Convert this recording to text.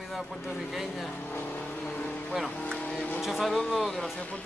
Puertorriqueña. Y bueno, muchos saludos, gracias por